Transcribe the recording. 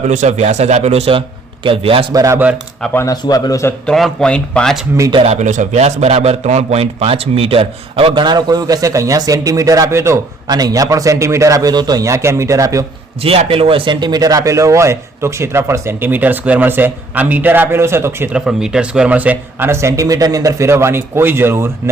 આપેલું છે? વ્યાસ જ આપેલો છે, કે વ્યાસ બરાબર આપણને શું આપેલો છે? 3.5 મીટર આપેલો છે. વ્યાસ બરાબર 3.5 મીટર. હવે ઘણા લોકો એવું કહેશે કે અહીંયા સેન્ટીમીટર આપ્યો હતો અને અહીંયા પણ સેન્ટીમીટર આપ્યો હતો, તો અહીંયા ક્યાં મીટર આપ્યો? જે આપેલો હોય, સેન્ટીમીટર આપેલો હોય તો ક્ષેત્રફળ સેન્ટીમીટર સ્ક્વેર મળશે. આ મીટર આપેલો છે તો ક્ષેત્રફળ મીટર સ્ક્વેર મળશે. અને સેન્ટીમીટરની અંદર ફેરવવાની કોઈ જરૂર.